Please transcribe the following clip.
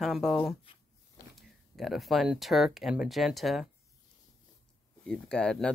Combo. Got a fun Turk and magenta. You've got another